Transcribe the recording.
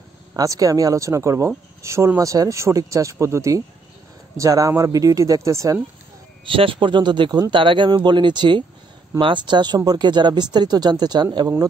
আজকে আমি আলোচনা করব শোল মাছের সঠিক চাষ পদ্ধতি। যারা আমার ভিডিওটি দেখতেছেন শেষ পর্যন্ত দেখুন। তার আগে আমি বলে নিচ্ছি, মাছ চাষ সম্পর্কে যারা বিস্তারিত জানতে চান এবং